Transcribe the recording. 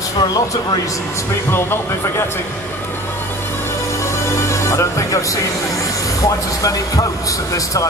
For a lot of reasons, people will not be forgetting. I don't think I've seen quite as many coats at this time.